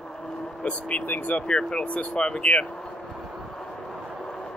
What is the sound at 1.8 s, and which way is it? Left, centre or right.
Speech, left.